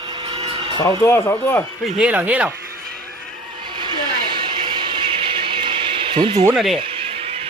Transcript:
สองตัวสองตัว เฮ้ยเฮ้เราเฮ้เรา คืออะไร 0-0อ่ะดิ